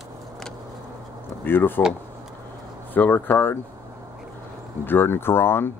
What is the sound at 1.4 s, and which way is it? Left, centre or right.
Speech, left.